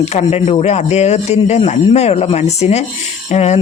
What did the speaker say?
Content കൂടി അദ്ദേഹത്തിന്റെ നന്മയുള്ള മനസ്സിനെ.